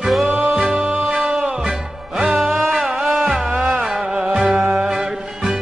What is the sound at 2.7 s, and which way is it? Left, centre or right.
Music, right.